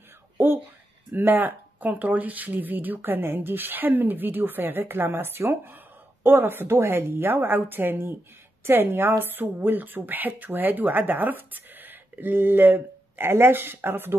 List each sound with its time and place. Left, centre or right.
1.1 s a woman's voice: right